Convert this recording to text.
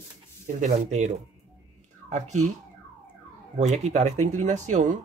El delantero. Aquí voy a quitar esta inclinación.